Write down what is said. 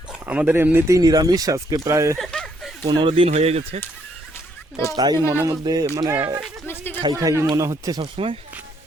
আমাদের এমনিতেই নিরামিষ, আজকে প্রায় 15 দিন হয়ে গেছে, তো তাই মনের মধ্যে মানে খাই খাই মনে হচ্ছে সবসময়।